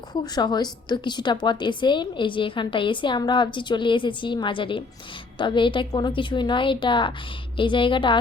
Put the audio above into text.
খুব সহজ। তো কিছুটা পথ এসে এই যে এখানটা এসে আমরা ভাবছি চলে এসেছি মাজারে, তবে এটা কোনো কিছুই নয়, এটা এই জায়গাটা।